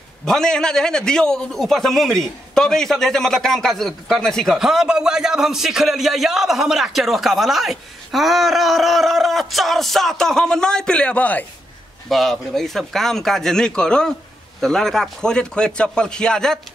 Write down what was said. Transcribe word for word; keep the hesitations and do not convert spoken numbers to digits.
भने एहना जे है ने दियो ऊपर से मुंगरी तबे ई सब जे है से मतलब काम काज करने सीखत। हाँ बौआ आब हम सीख लेलियै, आब हमरा के रोका वाला। हाँ र र र र चरसा तो हम नहीं पिलेबै। बाप रे भाई, ई सब काम काज जे नहीं करो तो लड़का खोजैत खोजैत चप्पल खिया जात।